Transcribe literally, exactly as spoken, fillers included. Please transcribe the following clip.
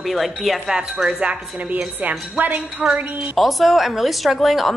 Be like B F Fs where Zach is gonna be in Sam's wedding party. Also, I'm really struggling on